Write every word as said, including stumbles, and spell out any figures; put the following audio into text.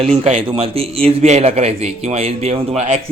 Link आहे, तुम्हाला ते एस बी आयला करायचं आहे किंवा एस बी आयहून तुम्हाला ॲक्सिस.